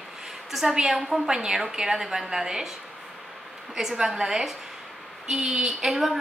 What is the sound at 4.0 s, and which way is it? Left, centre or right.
A woman's voice, centre.